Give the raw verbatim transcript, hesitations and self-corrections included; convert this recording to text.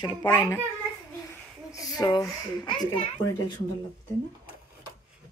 আসলে পড়াই না। সো আজকে পনিটেল সুন্দর লাগছে না?